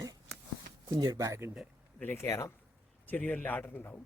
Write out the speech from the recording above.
കുഞ്ഞൊരു ബാഗുണ്ട്, ഇതിലേക്ക് കയറാം. ചെറിയൊരു ലാഡർ ഉണ്ടാവും.